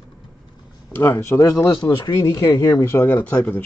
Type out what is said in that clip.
All right, so there's the list on the screen. He can't hear me, so I got to type in the